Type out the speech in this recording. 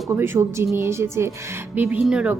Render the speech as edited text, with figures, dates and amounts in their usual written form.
রকমের সবজি নিয়ে এসেছে, বিভিন্ন রকম।